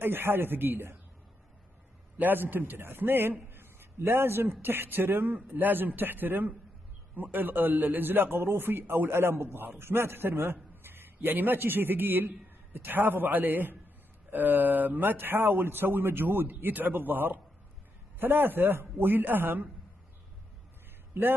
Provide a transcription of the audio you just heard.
أي حاجة ثقيلة، لازم تمتنع. اثنين، لازم تحترم الانزلاق الغضروفي أو الآلام بالظهر. وش ما تحترمه؟ يعني ما تشيل شيء ثقيل، تحافظ عليه، ما تحاول تسوي مجهود يتعب الظهر. ثلاثة، وهي الأهم، لا.